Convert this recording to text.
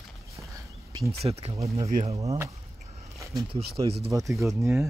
500 ładna wjechała. Ten tu już stoi za 2 tygodnie.